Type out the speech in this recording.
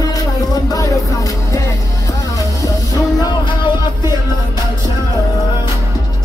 You know how I feel about you.